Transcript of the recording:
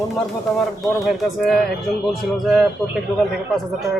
Phone মারফত আমার বড় ভাইয়ের কাছে একজন বলছিল যে প্রত্যেক দোকান থেকে 5,000 টাকা।